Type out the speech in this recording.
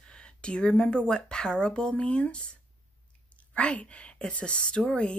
Do you remember what parable means? Right, it's a story.